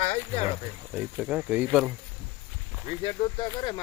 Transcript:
એ તો કાં કઈ પર. 20 દૂધ તો કરે.